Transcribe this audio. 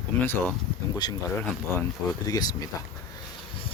보면서 어떤 곳인가를 한번 보여드리겠습니다.